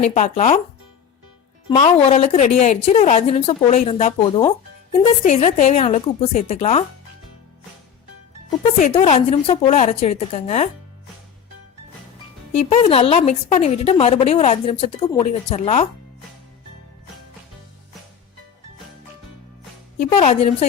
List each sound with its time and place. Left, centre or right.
0.0 s speech: centre
1.7 s a woman's voice: centre
8.4 s a woman's voice: centre
12.5 s a woman's voice: centre
20.0 s a woman's voice: centre